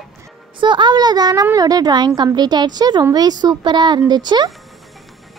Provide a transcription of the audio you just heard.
So அவ்வளோதான், நம்மளோட drawing complete ஆயிடுச்சு. ரொம்பவே சூப்பராக இருந்துச்சு.